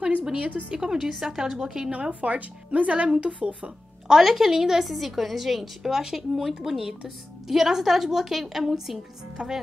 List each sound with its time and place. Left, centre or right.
0.4 s speech: right
0.8 s a woman's voice: centre
1.9 s speech: right
4.1 s a woman's voice: centre
9.4 s speech: right